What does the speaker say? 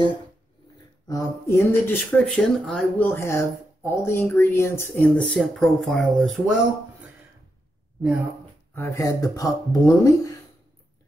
In the description, I will have all the ingredients and the scent profile as well. Now, I've had the pup blooming.